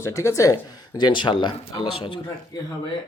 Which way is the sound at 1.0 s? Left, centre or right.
Left.